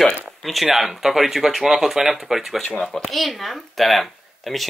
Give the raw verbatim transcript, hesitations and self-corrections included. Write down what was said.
Jaj, mit csinálunk? Takarítjuk a csónakot, vagy nem takarítjuk a csónakot? Én nem. Te nem. Te mit